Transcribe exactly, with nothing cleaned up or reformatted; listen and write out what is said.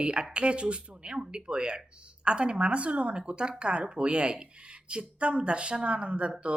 అట్లే చూస్తూనే ఉండిపోయాడు. అతని మనసులోని కుతర్కాలు పోయాయి. చిత్తం దర్శనానందంతో.